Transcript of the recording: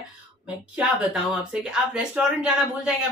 मैं क्या बताऊं आपसे कि आप रेस्टोरेंट जाना भूल जाएंगे।